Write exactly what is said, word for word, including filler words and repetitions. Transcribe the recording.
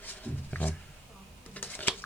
이런.